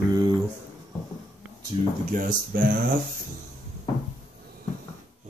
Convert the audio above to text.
Through to the guest bath.